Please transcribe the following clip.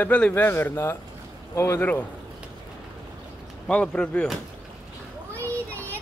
Debeli vever na ovo drvo. Malo pre bio.